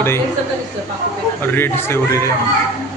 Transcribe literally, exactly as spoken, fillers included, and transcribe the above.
Red Sewri.